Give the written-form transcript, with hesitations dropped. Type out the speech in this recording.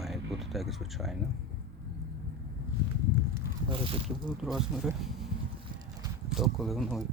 Має бути так, як звичайно. Зараз які будуть розміри, то коли воно.